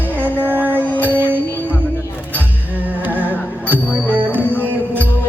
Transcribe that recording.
ไหน หากว่าในหั